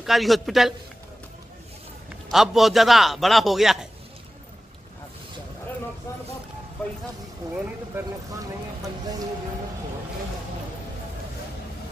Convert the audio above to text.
सरकारी हॉस्पिटल अब बहुत ज़्यादा बड़ा हो गया है। अरे नुकसान का पैसा वो नहीं तो फिर नुकसान नहीं है, पैसा ही नहीं।